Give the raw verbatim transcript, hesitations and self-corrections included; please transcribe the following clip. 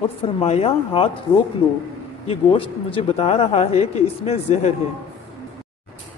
और फरमाया, हाथ रोक लो, ये गोश्त मुझे बता रहा है कि इसमें जहर है।